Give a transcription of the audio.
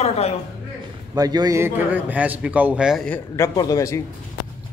भाइयों एक भैंस बिकाऊ है, ये डब कर दो वैसी।